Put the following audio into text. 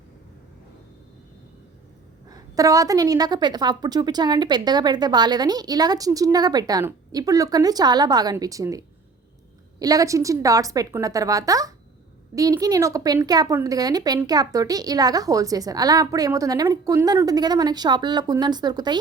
తర్వాత నేను ఇందాక అప్పుడు చూపించాను కంటే పెద్దగా పెడితే బాగాలేదని ఇలాగ చిన్న చిన్నగా పెట్టాను. ఇప్పుడు లుక్ అనేది చాలా బాగా అనిపించింది. ఇలాగ చిన్న చిన్న డాట్స్ పెట్టుకున్న తర్వాత దీనికి నేను ఒక పెన్ క్యాప్ ఉంటుంది కదండి, పెన్ క్యాప్ తోటి ఇలాగ హోల్స్ చేశాను. అలా అప్పుడు ఏమవుతుందంటే మనకి కుందన్ ఉంటుంది కదా, మనకి షాపులలో కుందన్స్ దొరుకుతాయి.